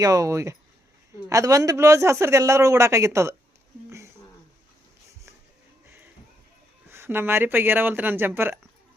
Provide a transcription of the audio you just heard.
ಅವು ಈಗ ಅದು ಒಂದು ಬ್ಲೌಸ್ ಹಸ್ರದ್ದು ಎಲ್ಲದ್ರೊಳಗೆ ಉಡಾಕಾಗಿತ್ತು ಅದು. ನಮ್ಮ ಮಾರಿಪ್ಪ ಗೇರವಲ್ತು ನನ್ನ ಜಂಪರ್.